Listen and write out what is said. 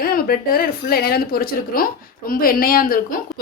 நம்ம பிரெட் வேறு ஃபுல்லாக எண்ணெயில் வந்து பொரிச்சிருக்கிறோம். ரொம்ப எண்ணெயாக இருந்திருக்கும்.